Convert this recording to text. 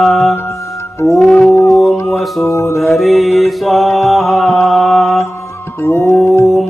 ॐ वसुधरे स्वाहा। ॐ।